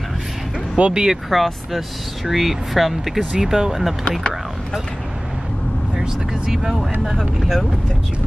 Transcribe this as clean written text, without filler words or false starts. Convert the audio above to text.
We'll be across the street from the gazebo and the playground. Okay. There's the gazebo and the hobie ho that you